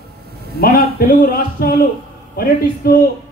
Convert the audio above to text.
మన తెలుగు రాష్ట్రాలు పర్యటిస్తూ.